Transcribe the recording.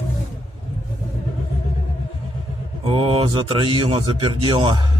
О, затроило, запердело.